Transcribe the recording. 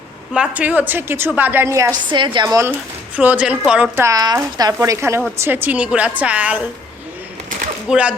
মাত্রই হচ্ছে কিছু বাজার নিয়ে আসছে, যেমন ফ্রোজেন পরোটা, তারপর এখানে হচ্ছে চিনি গুঁড়া চাল, গুঁড়া।